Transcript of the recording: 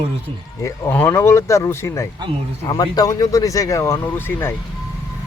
অহনো বলে তার রুচি নাই। আমারটা পর্যন্ত নিচে গা, অহনো রুচি নাই।